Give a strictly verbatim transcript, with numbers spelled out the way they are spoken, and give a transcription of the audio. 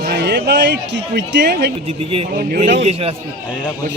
এ ভাই কি কইতে? দিকে রাজপুত।